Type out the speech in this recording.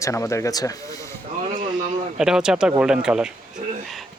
আমাদের কাছে। এটা হচ্ছে আপনার গোল্ডেন কালার।